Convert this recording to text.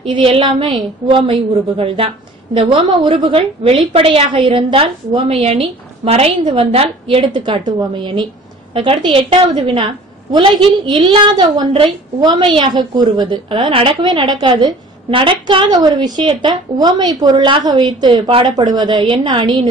இது எல்லாமே உவமை உருபுகள் தான். இந்த உவம உருபுகள் வெளிப்படையாக இருந்தால் உவமை அணி, மறைந்து வந்தால் எடுத்துக்காட்டு உவமை அணி. அதுக்கடுத்து எட்டாவது வினா, உலகில் இல்லாத ஒன்றை உவமையாக கூறுவது. அதாவது நடக்கவே நடக்காது, நடக்காத ஒரு விஷயத்தை உவமை பொருளாக வைத்து பாடப்படுவதை என்ன அணின்னு